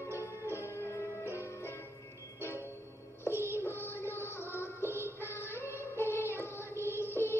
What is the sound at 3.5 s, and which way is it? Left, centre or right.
Music, left.